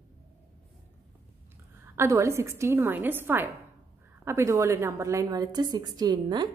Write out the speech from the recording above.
അതുപോലെ 16 മൈനസ് 5. അപ്പോൾ ഇതുപോലെ ഒരു നമ്പർ ലൈൻ വരച്ച് 16